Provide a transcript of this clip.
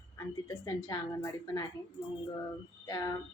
आणि तिथंच त्यांची अंगणवाडी पण आहे. मग त्या.